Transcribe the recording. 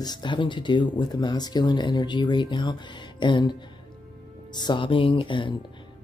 Having to do with the masculine energy right now and sobbing and